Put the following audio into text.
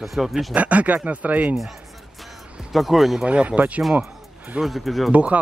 Все отлично. Как настроение? Такое непонятное. Почему? Дождик идет. Бухал.